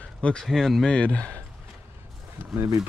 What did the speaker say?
Looks handmade. Maybe.